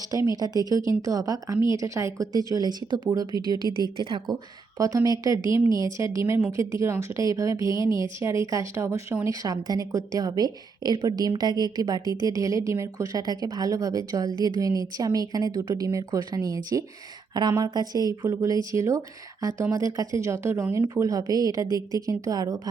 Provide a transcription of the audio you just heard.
Time এটা দেখেও কিন্তু অবাক। আমি এটা ট্রাই করতে চলেছি, তো পুরো ভিডিওটি দেখতে থাকো। প্রথমে একটা ডিম নিয়েছি আর ডিমের মুখের দিকের অংশটা এইভাবে ভেঙে নিয়েছি। আর এই কাজটা অবশ্যই অনেক সাবধানে করতে হবে। এরপর ডিমটাকে একটি বাটিতে ঢেলে ডিমের খোসাটাকে ভালোভাবে জল দিয়ে ধুয়ে নিচ্ছি। আমি এখানে দুটো ডিমের খোসা নিয়েছি আর আমার কাছে এই ফুলগুলোই ছিল। আর তোমাদের কাছে যত রঙিন ফুল হবে এটা দেখতে কিন্তু আরও।